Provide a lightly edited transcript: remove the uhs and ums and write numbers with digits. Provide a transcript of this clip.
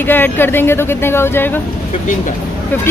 का ऐड कर देंगे तो कितने का हो जाएगा? 15 का।